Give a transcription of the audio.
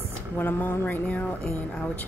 What I'm on right now, and I will